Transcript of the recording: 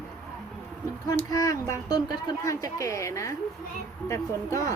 มันค่อนข้างบางต้นก็ค่อนข้างจะแก่นะ แต่ฝนก็